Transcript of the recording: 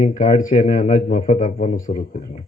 Card છે એને અનાજ મફત આપવાનું શરૂ કર્યું.